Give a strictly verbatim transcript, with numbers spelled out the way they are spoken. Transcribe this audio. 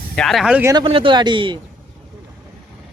अरे हळू घे ना पण का तू गाडी.